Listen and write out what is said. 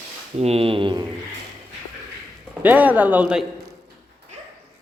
ఏ అది తగులుతాయి.